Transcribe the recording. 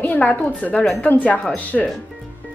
易拉肚子的人更加合适。